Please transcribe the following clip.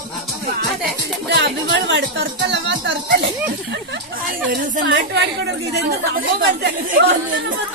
അഭിമോള് പാടി തൊർത്തല്ലമ്മ തൊർത്തല്ലേ പാട്ട് പാടിക്കൊണ്ടിരിക്കും. ഇതെന്ത് സംഭവം മനസ്സിലായി.